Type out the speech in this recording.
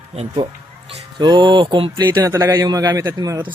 Yan po. So, kompleto na talaga yung mga gamit natin mga katos.